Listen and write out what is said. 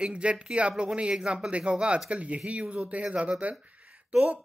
Inkjet की आप लोगों ने ये एग्जांपल देखा होगा, आजकल यही यूज होते हैं ज्यादातर। तो